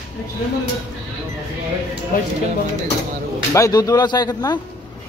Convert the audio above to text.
भाई दूध वाला चाय कितना है?